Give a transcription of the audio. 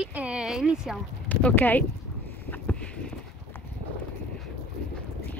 E iniziamo. Ok.